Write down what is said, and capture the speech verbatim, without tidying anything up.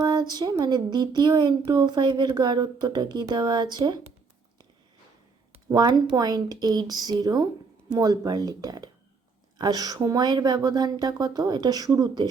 আছে? মানে দ্বিতীয় এন টু ও ফাইভের গাঢ়ত্বটা কি দেওয়া আছে? One point eight zero mole per litre. আর সময়ের ব্যবধানটা কত? এটা শুরুতে।